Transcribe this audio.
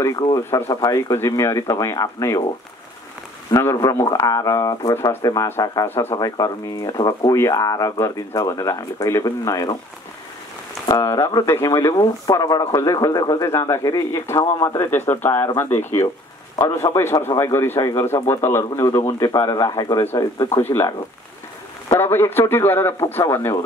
को सरसफाईको जिम्मेवारी तपाईँ आफ्नै हो। नगर प्रमुख आएर अथवा स्वास्थ्य महाशाखा सरसफाई कर्मी अथवा कोही आएर गरिदिन्छ भनेर हामीले कहिले पनि नहेरौँ। राम्रो देखेँ मैले, ऊ परबाट खोज्दै खोज्दै खोज्दै जाँदाखेरि एक ठाउँमा मात्रै त्यस्तो टायरमा देखियो, अरू सबै सरसफाई गरिसकेको रहेछ, बोतलहरू पनि उधोमुन्टे पारेर राखेको रहेछ। एकदम खुसी लाग्यो। तर अब एकचोटि गरेर पुग्छ भन्ने हुँदैन।